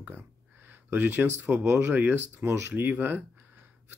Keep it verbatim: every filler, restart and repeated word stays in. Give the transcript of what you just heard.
To dziecięctwo Boże jest możliwe.